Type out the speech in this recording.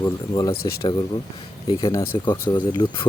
বলার চেষ্টা করব। এখানে আছে কক্সবাজার লুৎফর।